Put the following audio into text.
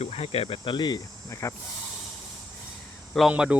ให้แก่แบตเตอรี่นะครับ ลองมาดู